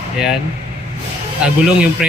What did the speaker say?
Ayan. Gulong yung preno.